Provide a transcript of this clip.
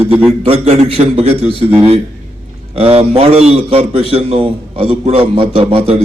Drug addiction ಬಗ್ಗೆ ತಿಳಿಸಿದ್ದೀರಿ. Model corporation ಅದು ಕೂಡ ಮಾತಾಡಿ.